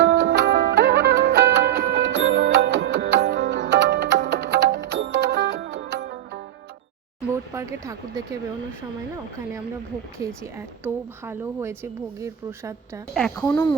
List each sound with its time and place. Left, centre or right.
0.0 s music: right
7.5 s speech: centre
10.2 s a woman's voice: centre
13.1 s speech: centre